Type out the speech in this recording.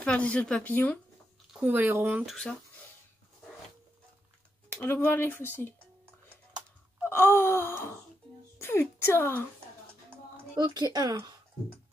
Faire des autres papillons. Qu'on va les revendre, tout ça. Allons voir les fossiles. Oh putain. Ok, alors.